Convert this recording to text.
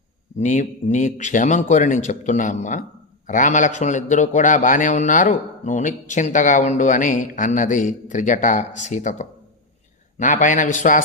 నీ క్షేమం కోరి నేను చెప్తున్నా అమ్మా. రామలక్ష్మణులు ఇద్దరూ కూడా బాగానే ఉన్నారు, నువ్వు నిశ్చింతగా ఉండు అని అన్నది త్రిజట సీతతో. నా పైన విశ్వాసం.